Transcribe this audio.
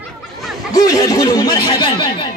قولها تقول لهم مرحبا.